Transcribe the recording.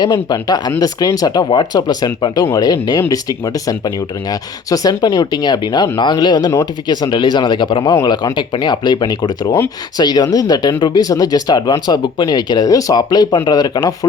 Payment பண்ணிட்டு அந்த ஸ்க்ரீன்ஷாட்டை வாட்ஸ்அப்பில் சென்ட் பண்ணிட்டு உங்களுடைய நேம், டிஸ்ட்ரிக்ட் மட்டும் சென்ட் பண்ணி விட்ருங்க. ஸோ சென்ட் பண்ணி விட்டீங்க அப்படின்னா நாங்களே வந்து நோட்டிஃபிகேஷன் ரிலீஸ் ஆனதுக்கப்புறமா உங்களை காண்டாக்ட் பண்ணி அப்ளை பண்ணி கொடுத்துருவோம். ஸோ இது வந்து இந்த 10 ருபீஸ் வந்து ஜஸ்ட் அட்வான்ஸாக புக் பண்ணி வைக்கிறது. So apply பண்ணுறதற்கான full